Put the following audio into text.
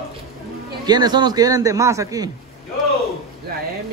¿Quiénes son los que vienen de más aquí? Yo. La M.